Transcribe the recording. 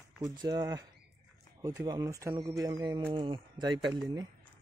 ପୂଜା ହେଉଥିବା ଅନୁଷ୍ଠାନକୁ ବି ମୁଁ ଯାଇପାରିଲିନି।